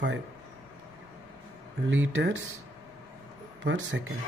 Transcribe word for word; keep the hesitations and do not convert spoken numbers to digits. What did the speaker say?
Five liters per second.